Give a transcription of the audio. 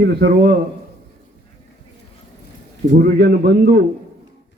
सर्व गुरुजन बंधू.